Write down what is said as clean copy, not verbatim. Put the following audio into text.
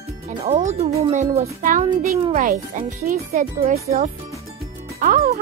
An old woman was pounding rice and she said to herself, "Oh,